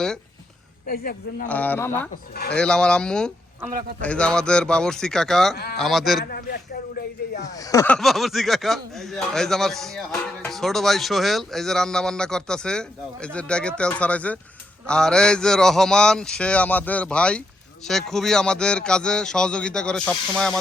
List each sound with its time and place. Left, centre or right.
0.9 s speech: left
1.5 s speech: centre
3.7 s a man's voice: right
4.0 s speech: centre
6.2 s speech: left
7.5 s speech: centre